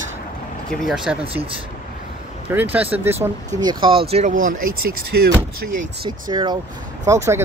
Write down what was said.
To give you your 7 seats. If you're interested in this one, give me a call, 01 862 3860. Volkswagen.